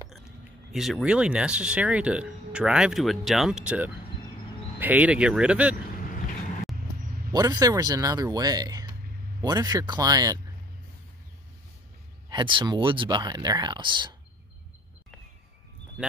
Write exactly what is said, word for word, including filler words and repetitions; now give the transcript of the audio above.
Is it really necessary to drive to a dump to pay to get rid of it? What if there was another way? What if your client had some woods behind their house?